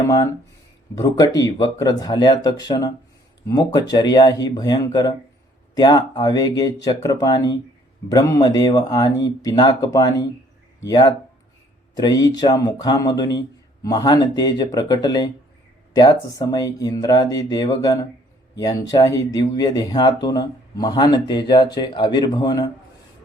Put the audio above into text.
मान भ्रुकटी वक्र झाल्या तक्षण, मुखचर्या ही भयंकर. त्या आवेगे चक्रपाणी, ब्रह्मदेव आणि पिनाकपाणी या त्रयीच्या मुखामधुनी महान तेज प्रकटले. त्याच समयी इंद्रादी देवगण यांच्याही दिव्य देहातून महान तेजाचे आविर्भवन.